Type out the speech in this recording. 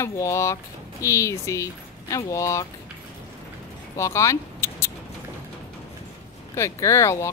And walk. Easy. And walk. Walk on. Good girl. Walk.